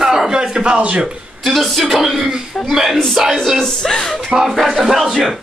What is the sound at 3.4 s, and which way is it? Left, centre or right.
Speech, centre.